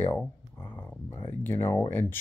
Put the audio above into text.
You know, and